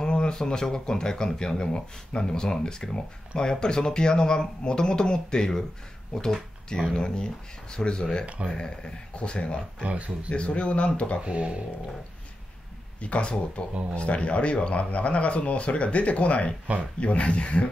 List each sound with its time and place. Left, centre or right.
0.0 s speech: centre
6.9 s speech: centre
9.8 s speech: right
10.3 s speech: left
11.2 s speech: right
13.0 s a man's voice: left
16.7 s speech: right
17.0 s a man's voice: left